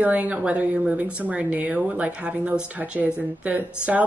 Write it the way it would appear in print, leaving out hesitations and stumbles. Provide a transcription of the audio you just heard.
Feeling whether you're moving somewhere new, like having those touches and the style.